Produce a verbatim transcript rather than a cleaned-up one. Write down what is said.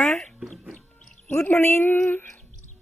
Good morning.